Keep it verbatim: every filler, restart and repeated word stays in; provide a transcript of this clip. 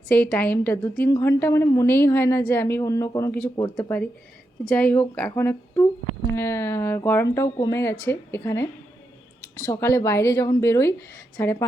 সেই টাইমটা দু তিন ঘন্টা মানে মনেই হয় না যে আমি অন্য কোনো কিছু করতে পারি। যাই হোক, এখন একটু গরমটাও কমে গেছে এখানে। সকালে বাইরে যখন বেরোই সাড়ে পাঁচ।